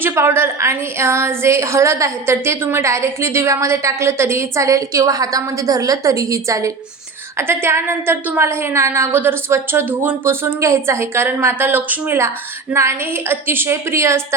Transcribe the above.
Powder आणि जे हळद आहे तर ते तुम्ही डायरेक्टली दिव्यामध्ये टाकलं तरीही चालेल किंवा हातामध्ये धरलं तरीही चालेल. आता त्यानंतर तुम्हाला हे नाणं अगोदर स्वच्छ धुवून पुसून घ्यायचं आहे, कारण माता लक्ष्मीला नाणे हे अतिशय प्रिय असतात.